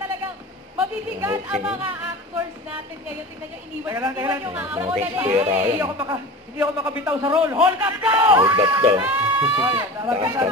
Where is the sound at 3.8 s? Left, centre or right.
Centre.